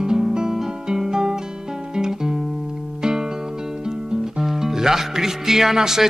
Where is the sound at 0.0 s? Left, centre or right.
Right.